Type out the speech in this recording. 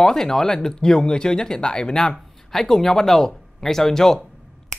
Có thể nói là được nhiều người chơi nhất hiện tại ở Việt Nam. Hãy cùng nhau bắt đầu ngay sau intro.